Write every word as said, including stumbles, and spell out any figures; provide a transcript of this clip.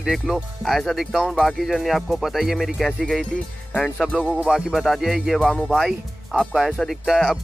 देख लो ऐसा दिखता हूँ। बाकी जर्नी आपको पता ही है मेरी कैसी गई थी एंड सब लोगों को बाकी बता दिया है। ये वामू भाई आपका ऐसा दिखता है। अब।